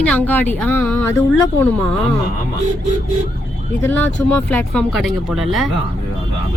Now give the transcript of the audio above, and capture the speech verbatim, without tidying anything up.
அங்காடி. ஆ ஆ, அது உள்ள போகணுமா? ஆமா ஆமா. இதெல்லாம் சும்மா பிளாட்ஃபார்ம் கடைங்க போலல. அதான் அது அது.